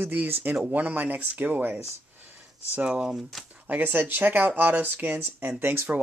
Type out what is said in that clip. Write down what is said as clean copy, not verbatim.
These in one of my next giveaways. So, like I said, check out Ottoskins, and thanks for watching.